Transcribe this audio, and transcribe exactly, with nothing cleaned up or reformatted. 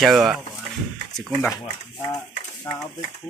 Chờ chỉ cũng đặt.